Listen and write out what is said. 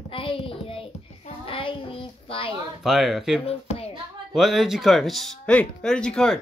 I read fire. Fire, okay. I mean fire. What energy card? Hey, energy card.